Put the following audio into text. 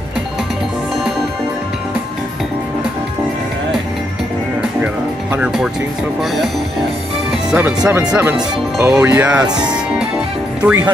We got 114 so far. Yeah. 7, 7, sevens. Oh yes. 300.